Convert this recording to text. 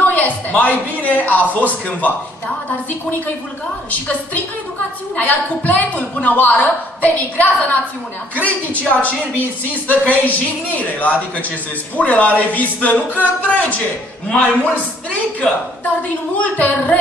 Nu este. Mai bine a fost cândva. Da, dar zic unii că e vulgară și că strică educațiunea, iar cupletul bunăoară denigrează națiunea. Criticii acerbi insistă că e jignire, adică ce se spune la revistă nu că drege, mai mult strică. Dar din multe